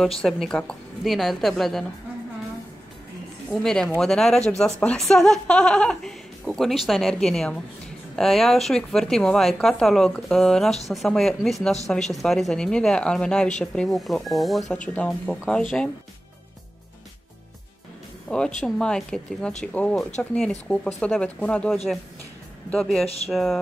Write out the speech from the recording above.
Doći sebi nikako. Dina, jel te ledeno? Umiremo ovdje, najrađe bi zaspala sada. Koliko ništa energije nemamo. Ja još uvijek vrtim ovaj katalog, našla sam samo, mislim našla sam više stvari zanimljive, ali me najviše privuklo ovo, sad ću da vam pokažem. Hoću majke ti, znači ovo čak nije ni skupo, 109 kuna dođe, dobiješ.